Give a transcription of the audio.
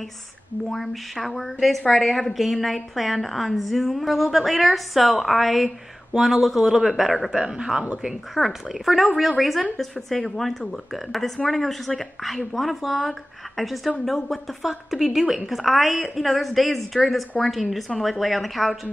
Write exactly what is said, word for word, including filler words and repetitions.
Nice warm shower. Today's Friday. I have a game night planned on Zoom for a little bit later, so I want to look a little bit better than how I'm looking currently. For no real reason, just for the sake of wanting to look good. This morning I was just like, I want to vlog. I just don't know what the fuck to be doing. Because I, you know, there's days during this quarantine you just want to like lay on the couch and